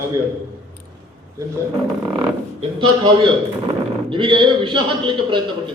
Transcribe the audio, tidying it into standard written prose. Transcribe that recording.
ಕಾವ್ಯ ಅದು. ಏನ್ ಸರ್, ಎಂಥ ಕಾವ್ಯ ಅದು! ನಿಮಗೆ ವಿಷ ಹಾಕಲಿಕ್ಕೆ ಪ್ರಯತ್ನ ಪಟ್ಟಿದ್ದಾರೆ.